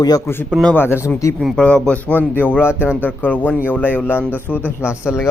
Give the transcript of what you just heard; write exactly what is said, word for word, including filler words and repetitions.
या कृषी उत्पन्न बाजार समिती पिंपळगाव बसवंत, देवळा, त्यानंतर कळवण, येवला, येवला अंदरसूल, लासलगाव.